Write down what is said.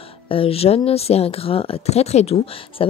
Jaune, c'est un grain très très doux. Ça va.